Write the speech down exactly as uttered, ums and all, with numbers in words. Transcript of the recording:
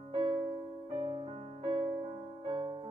(no speech)